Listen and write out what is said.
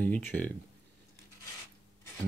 YouTube. In